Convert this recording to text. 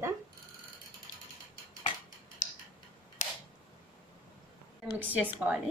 Mix చేసుకోవాలి.